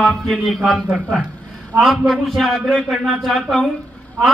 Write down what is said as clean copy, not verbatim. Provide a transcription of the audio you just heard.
आपके लिए काम करता है। आप लोगों से आग्रह करना चाहता हूं।